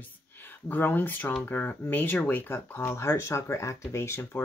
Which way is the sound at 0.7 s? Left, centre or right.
Left.